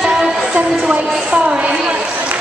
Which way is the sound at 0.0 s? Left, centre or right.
Centre.